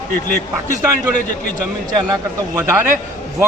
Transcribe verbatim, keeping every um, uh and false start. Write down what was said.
એટલે પાકિસ્તાન જોડે જેટલી જમીન છે એના કરતાં વધારે.